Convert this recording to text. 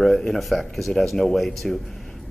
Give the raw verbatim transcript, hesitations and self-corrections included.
In effect, because it has no way to.